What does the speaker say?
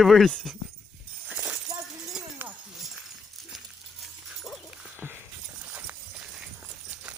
Дивись. Я жалію нахуй.